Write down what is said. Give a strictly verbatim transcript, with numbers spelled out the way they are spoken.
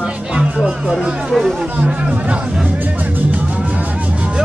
Masuk ke.